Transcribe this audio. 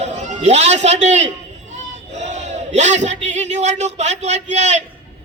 यासाठी ही निवडणूक महत्वाची आहे.